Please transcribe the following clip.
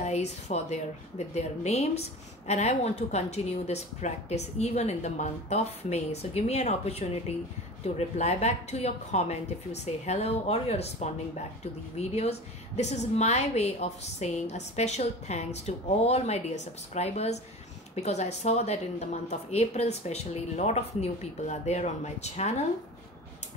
For with their names, and I want to continue this practice even in the month of May. So give me an opportunity to reply back to your comment if you say hello or you're responding back to the videos. This is my way of saying a special thanks to all my dear subscribers, because I saw that in the month of April especially, a lot of new people are there on my channel.